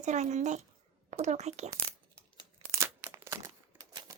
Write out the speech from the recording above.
들어있는데 보도록 할게요.